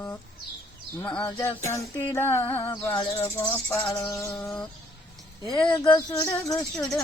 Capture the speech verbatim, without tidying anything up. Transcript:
माझ्या संगतीला बाळ गोपाळ. हे घसुड घसुड.